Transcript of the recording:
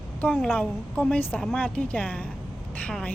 กล้องเราก็ไม่สามารถที่จะถ่าย